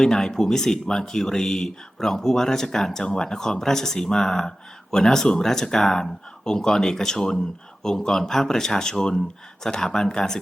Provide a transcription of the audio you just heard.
นายภูมิสิทธิ์ วังคีรี รองผู้ว่าราชการจังหวัดนครราชสีมา หัวหน้าส่วนราชการ องค์กรเอกชน องค์กรภาคประชาชน สถาบันการศึก